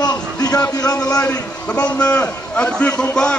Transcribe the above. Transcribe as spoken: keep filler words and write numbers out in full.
Die gaat hier aan de leiding. De man uh, uit de buurt van Baarn.